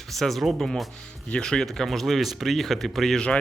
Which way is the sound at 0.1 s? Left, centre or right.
Centre.